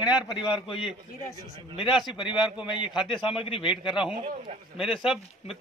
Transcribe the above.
परिवार को, ये मिरासी परिवार को मैं ये खाद्य सामग्री भेंट कर रहा हूँ। मेरे सब।